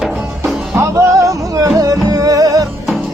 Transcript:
Adam ölür.